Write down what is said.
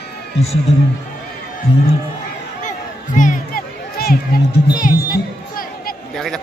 অসাধারণ খেলোয়াড় এবং শট মারার জন্য প্রস্তুত। দেখা যাক।